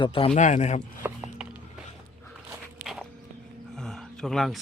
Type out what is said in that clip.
สอบถามได้นะครับ ช่วงล่าง